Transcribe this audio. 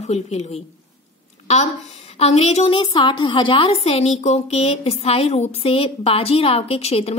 Fulfil हुई। अब अंग्रेजों ने 60,000 सैनिकों के स्थायी रूप से बाजीराव के क्षेत्र में।